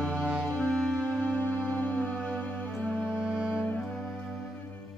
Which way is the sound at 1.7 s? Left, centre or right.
Left.